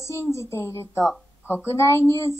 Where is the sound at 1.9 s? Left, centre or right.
Left.